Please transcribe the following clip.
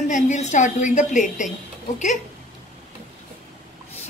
And then we'll start doing the plating. Okay.